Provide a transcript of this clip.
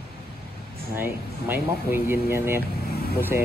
Đấy, máy móc nguyên zin nha anh em. Mua xe.